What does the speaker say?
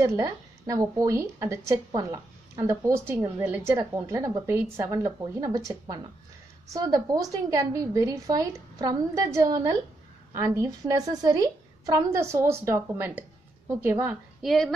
நம்ம போய் அதை செக் பண்ணலாம். அந்த போஸ்டிங், அந்த லெட்ஜர் அக்கௌண்ட்டில் நம்ம பேஜ் 7ல் போய் நம்ம செக் பண்ணலாம். So the posting can be verified from the journal and if necessary from the source document. ஓகேவா? ஏன்னா